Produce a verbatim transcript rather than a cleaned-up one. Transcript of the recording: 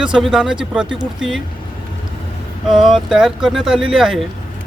संविधानाची प्रतिकृती अ, तयार करण्यात आलेली आहे.